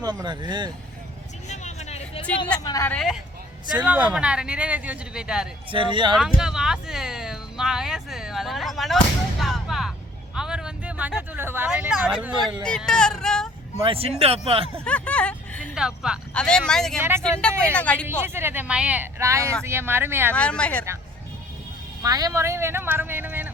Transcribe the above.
மாமனாரு. சின்ன மாமனாரு செல்வா மாமனாரு நிறைவேற்றி வச்சுட்டு போயிட்டாரு. சரி, அடுத்து? அங்க வாசு மகேசு அப்பா அவர் வந்து மஞ்சத்தூள் வரையில மருமகன் இல்ல. சிண்ட அப்பா. சிந்த அப்பா. அதே மாதிரி எனக்கு சிண்ட போய் நாங்க அடிப்போம். ஈஸ்வரத்தை மயன் ராயேஷ் என் மருமையா மருமகர். மய முறையும் வேணும், மருமையனும் வேணும்.